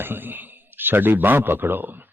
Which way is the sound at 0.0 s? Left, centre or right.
Right.